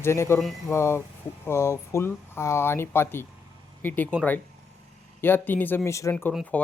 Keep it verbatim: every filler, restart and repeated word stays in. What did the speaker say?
जेणेकरून फु फुल आणि पाती ही टिकून राहील. या तिन्हीचं मिश्रण करून फवारणी.